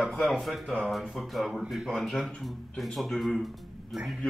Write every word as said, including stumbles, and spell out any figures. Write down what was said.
Après, en fait, t'as- une fois que tu as Wallpaper Engine, tu as une sorte de, de bibliothèque.